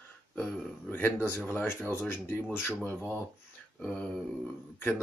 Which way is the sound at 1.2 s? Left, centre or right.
Left.